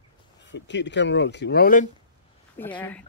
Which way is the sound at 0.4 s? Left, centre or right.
Left.